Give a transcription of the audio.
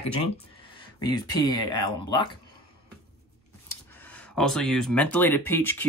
Packaging. We use PA alum block. Also use mentholated peach